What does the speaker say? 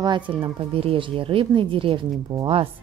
Очаровательном побережье рыбной деревни Боаз.